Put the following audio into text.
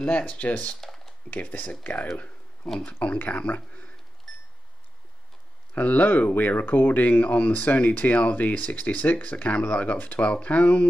Let's just give this a go on camera. Hello, we are recording on the Sony TRV66, a camera that I got for £12.